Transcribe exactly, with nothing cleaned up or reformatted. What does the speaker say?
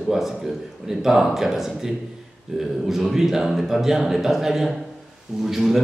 Quoi? C'est qu'on n'est pas en capacité, aujourd'hui, là, on n'est pas bien, on n'est pas très bien. Je voudrais